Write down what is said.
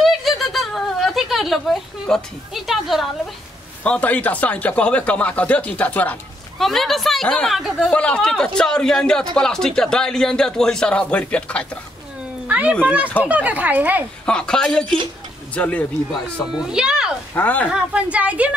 टूटि जेतै तऽ अथी कर लेबै। कथी? ईटा जोड़ा लेबै। हां त ईटा साई के कहबै कमा के देत, ईटा चोरा ले। हमरे तो साई कमा के देत। प्लास्टिक के चाउर आनि देत, प्लास्टिक के दालि आनि देत, वही से रह भरि पेट खाइत रह। अरे प्लास्टिको के खाइ है? हां खाइ है की जलेबी बाई सब। यौ हां अपन जाय दियौ।